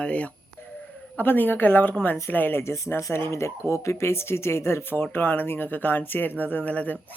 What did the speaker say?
മഴയാ. അപ്പം നിങ്ങൾക്ക് എല്ലാവർക്കും മനസ്സിലായില്ലേ, ജസ്ന സലീമിന്റെ കോപ്പി പേസ്റ്റ് ചെയ്തൊരു ഫോട്ടോ ആണ് നിങ്ങൾക്ക് കാണിച്ചു തരുന്നത് എന്നുള്ളത്.